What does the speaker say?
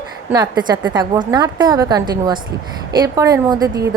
নাড়তে চাড়তে থাকবো, নাড়তে হবে কন্টিনিউয়াসলি। এরপর এর মধ্যে দিয়ে